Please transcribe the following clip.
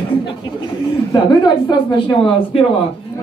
Да, ну и давайте сразу начнем у нас с первого.